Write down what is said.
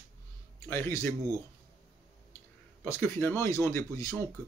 à Éric Zemmour. Parce que finalement, ils ont des positions